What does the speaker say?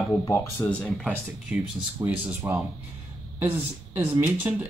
Boxes and plastic cubes and squares as well. As mentioned,